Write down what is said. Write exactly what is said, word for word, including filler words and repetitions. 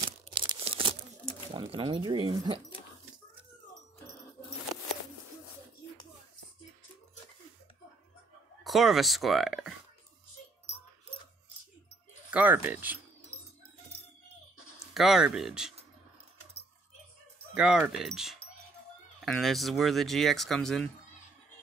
One can only dream. Corvisquire. Garbage. Garbage. Garbage. And this is where the G X comes in.